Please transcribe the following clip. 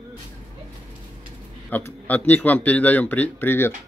От них вам передаем привет.